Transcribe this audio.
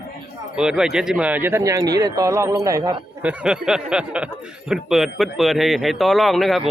เปิดไว้75จะท่านยางหนีเลยต่อรองลงได้ครับ เพิ่นเปิดให้ต่อรองนะครับผม